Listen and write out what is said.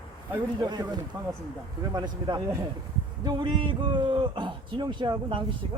아, 우리 저 교관님 반갑습니다. 고생 많으십니다. 예. 이제 우리 그 진영 씨하고 남기 씨가.